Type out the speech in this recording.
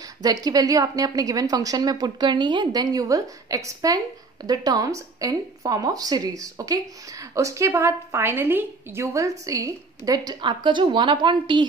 Z की value आपने अपने गिवन फंक्शन में पुट करनी है, then you will expand the terms in form of series. Okay, उसके बाद finally you will see that आपका जो 1 अपॉन टी।